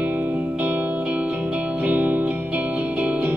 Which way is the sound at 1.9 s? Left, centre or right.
Right.